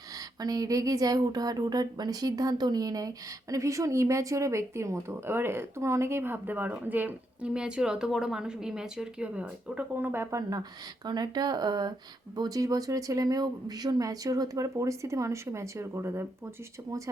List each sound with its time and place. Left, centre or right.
0.3 s speech: right
10.3 s speech: right